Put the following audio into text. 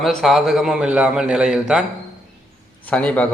சாதகமும் இல்லாமல் நிலையில்தான் சனி பகவான்.